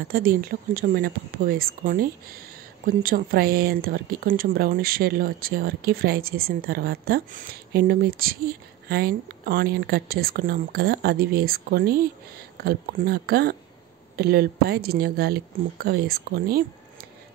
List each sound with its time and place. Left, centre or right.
0.1 s speech: right